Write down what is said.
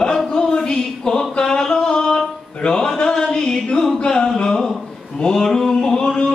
বাগৰি কঁকালত ৰদালি দুগাল মৰো মৰো।